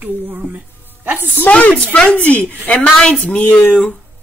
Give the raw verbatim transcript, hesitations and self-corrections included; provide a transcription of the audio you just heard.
That's a stupid Mine's name. Frenzy! And mine's Mew.